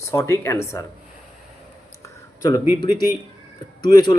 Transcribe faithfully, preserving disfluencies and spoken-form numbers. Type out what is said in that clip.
সঠিক অ্যান্সার। চলো, বিবৃতি টুয়ে চলে।